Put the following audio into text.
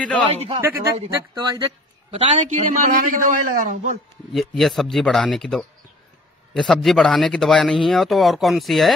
दवाई दिखा, देख देख देख दवाई देख, बता रहे कीड़े मारने की दवाई लगा रहा हूँ, बोल। ये सब्जी बढ़ाने की दवा, ये सब्जी बढ़ाने की दवाई नहीं है तो और कौन सी है?